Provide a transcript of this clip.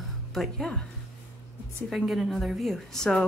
But yeah, let's see if I can get another view. So